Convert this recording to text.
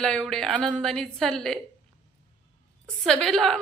एवढे आनंदाने चालले सभेला.